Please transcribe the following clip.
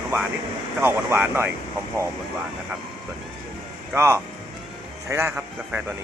หวานๆนิดจะออกหวานๆหน่อยหอมๆหวานๆนะครับตัวนี้ ก็ ใช้ได้ครับกาแฟตัวนี้